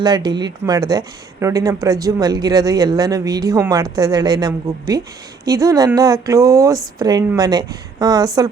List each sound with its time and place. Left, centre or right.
0.0 s speech: centre